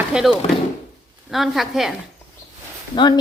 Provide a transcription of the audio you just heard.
แท้ลูกนะ นอนคักแท้นะ นอน